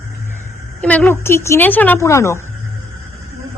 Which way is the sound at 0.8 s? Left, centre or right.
Centre.